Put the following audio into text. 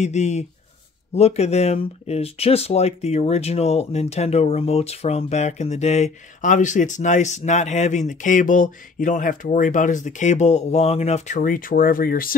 The look of them is just like the original Nintendo remotes from back in the day. Obviously, it's nice not having the cable. You don't have to worry about is the cable long enough to reach wherever you're sitting.